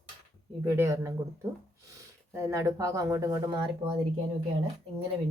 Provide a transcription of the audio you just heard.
ഇവിടെ ഒരെണ്ണം കൊടുത്തു. അതായത് നടുഭാഗം അങ്ങോട്ടും ഇങ്ങോട്ടും മാറിപ്പോകാതിരിക്കാനൊക്കെയാണ് ഇങ്ങനെ.